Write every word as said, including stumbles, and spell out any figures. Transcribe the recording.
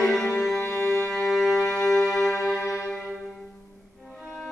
(no speech)